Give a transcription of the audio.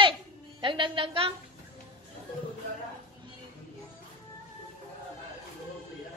Đừng đừng đừng con.